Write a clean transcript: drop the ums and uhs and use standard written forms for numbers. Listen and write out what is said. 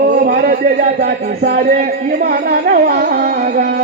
भारत देशाचा किसारे इमानानं वागा.